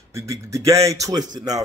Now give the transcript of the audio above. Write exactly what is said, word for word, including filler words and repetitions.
The, the, the game twisted now.